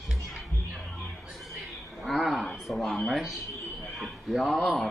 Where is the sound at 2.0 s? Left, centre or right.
Centre.